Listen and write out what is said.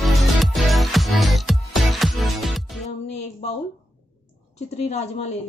ये हमने एक बाउल चितरी राजमा ले।